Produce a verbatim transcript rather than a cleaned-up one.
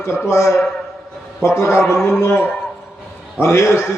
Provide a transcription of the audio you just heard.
करतो आहे. पत्रकार बंधूंनो, आणि हे.